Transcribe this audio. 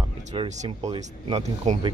It's very simple, it's nothing complicated.